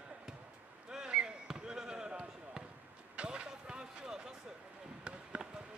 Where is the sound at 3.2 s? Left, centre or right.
Centre.